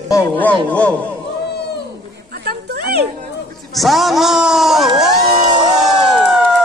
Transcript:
Wow, wow, wow. Sanga! Wow!